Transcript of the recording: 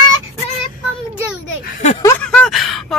मेरे पंप जल गई।